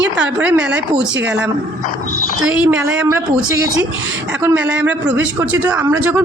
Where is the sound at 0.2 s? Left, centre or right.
Centre.